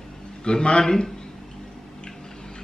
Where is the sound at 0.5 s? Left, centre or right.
Left.